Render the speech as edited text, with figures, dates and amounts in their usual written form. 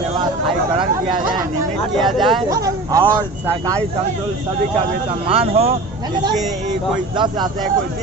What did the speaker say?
सेवा स्थायीकरण किया जाए, नियमित किया जाए और सरकारी समतुल्य सभी का वेतनमान हो। इसके कोई 10 आता है, कोई।